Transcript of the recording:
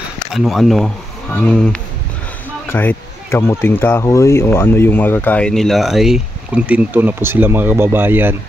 Ano-ano, ang kahit kamuting kahoy o ano yung makakain nila ay kontento na po sila, mga kababayan.